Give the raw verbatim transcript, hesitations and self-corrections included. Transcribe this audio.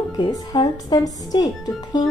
Mucus helps them stick to things.